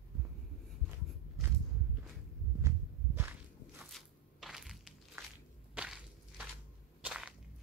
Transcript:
(no speech)